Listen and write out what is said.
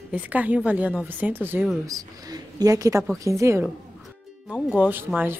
Esse carrinho valia 900 euros e aqui tá por 15 euros. Não gosto mais de